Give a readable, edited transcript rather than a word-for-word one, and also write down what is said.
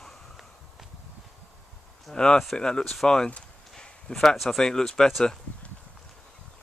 And I think that looks fine. In fact, I think it looks better.